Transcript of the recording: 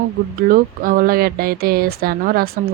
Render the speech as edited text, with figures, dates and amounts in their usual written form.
గుడ్లు, ఉల్లగడ్డ అయితే వేసాను. రసం.